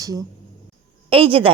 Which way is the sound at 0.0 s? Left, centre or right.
Centre.